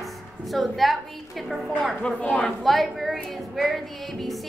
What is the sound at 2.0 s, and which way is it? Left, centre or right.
Speech, centre.